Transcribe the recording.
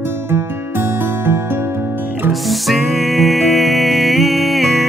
You see.